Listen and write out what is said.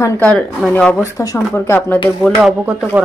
এখানকার মানে অবস্থা সম্পর্কে আপনাদের বলে অবগত করা।